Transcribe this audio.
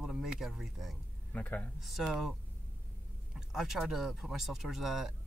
To make everything. Okay. So I've tried to put myself towards that.